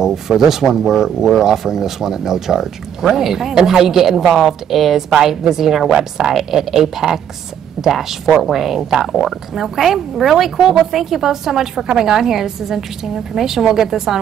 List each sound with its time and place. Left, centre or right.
0.0 s speech: centre